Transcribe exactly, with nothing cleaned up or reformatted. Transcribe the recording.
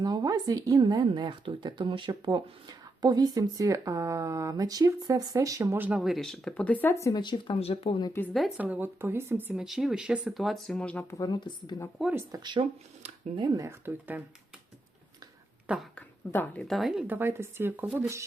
На увазі і не нехтуйте, тому що по, по вісімці а, мечів це все ще можна вирішити. По десятці мечів там вже повний піздець, але от по вісімці мечів ще ситуацію можна повернути собі на користь, так що не нехтуйте. Так, далі, давай, давайте з цієї колоди.